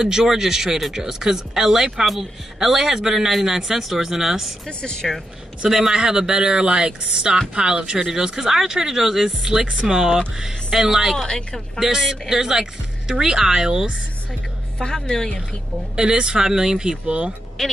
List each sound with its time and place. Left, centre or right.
0.0 s speech: centre
5.0 s speech: centre
5.7 s speech: centre
11.1 s a woman's voice: centre
11.8 s speech: centre
15.0 s a woman's voice: centre
16.0 s speech: right
17.6 s a woman's voice: centre